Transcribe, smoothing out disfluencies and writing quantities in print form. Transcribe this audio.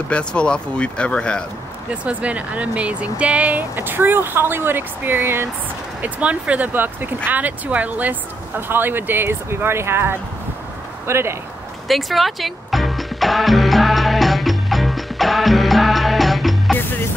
The best falafel we've ever had. This has been an amazing day, a true Hollywood experience. It's one for the books. We can add it to our list of Hollywood days that we've already had. What a day. Thanks for watching. Here for these.